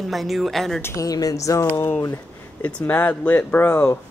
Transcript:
In my new entertainment zone. It's mad lit, bro.